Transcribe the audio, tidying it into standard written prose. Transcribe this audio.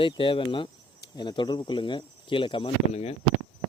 தேவைன்னா என்னை தொடர்பு கொள்ளுங்கள், கீழே கமெண்ட் பண்ணுங்கள்.